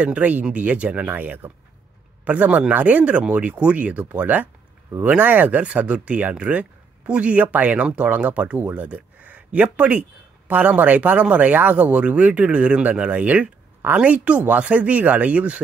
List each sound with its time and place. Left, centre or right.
0.0 s speech: right
1.1 s speech: right
8.5 s speech: right
8.8 s speech: right